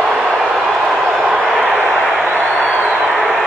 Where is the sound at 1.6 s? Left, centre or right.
Right.